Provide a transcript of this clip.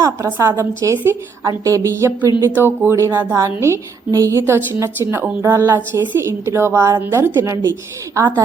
ప్రసాదం చేసి, అంటే బియ్య పిండితో కూడిన దాన్ని నెయ్యితో చిన్న చిన్న ఉండ్రాల్లా చేసి ఇంటిలో వారందరూ తినండి. ఆ.